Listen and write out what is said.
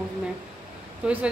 में, तो इस।